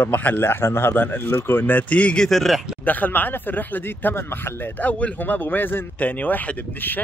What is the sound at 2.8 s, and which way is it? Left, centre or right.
Speech, left.